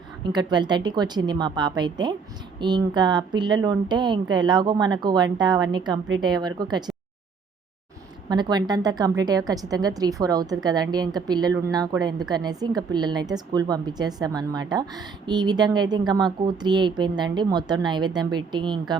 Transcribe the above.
ఇంకా 12:30కి వచ్చింది మా పాప అయితే. ఇంకా పిల్లలు ఉంటే ఇంకా ఎలాగో మనకు వంట అవన్నీ కంప్లీట్ అయ్యే వరకు మనకు వంట అంతా కంప్లీట్ అయ్యాక ఖచ్చితంగా 3-4 అవుతుంది కదండి. ఇంకా పిల్లలు ఉన్నా కూడా ఎందుకనేసి ఇంకా పిల్లల్ని అయితే స్కూల్ పంపించేస్తామన్నమాట. ఈ విధంగా అయితే ఇంకా మాకు 3 అయిపోయిందండి. మొత్తం నైవేద్యం పెట్టి ఇంకా.